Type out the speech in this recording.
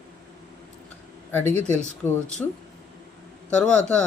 అడిగి తెలుసుకోవచ్చు. తర్వాత.